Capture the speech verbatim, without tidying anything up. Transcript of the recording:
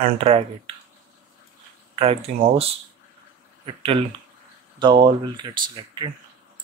And drag it. Drag the mouse, it will the all will get selected.